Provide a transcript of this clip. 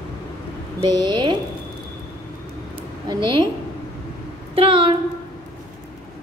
2 અને 3.